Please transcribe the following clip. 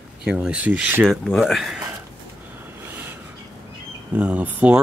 Can't really see shit, but the floor.